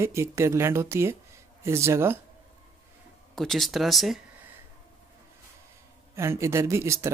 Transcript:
एक pair gland होती है इस जगह कुछ इस तरह से, एंड इधर भी इस तरह।